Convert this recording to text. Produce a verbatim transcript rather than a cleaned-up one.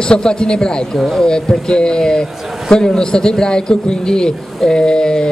Sono fatti in ebraico, eh, perché quello è uno stato ebraico, quindi eh,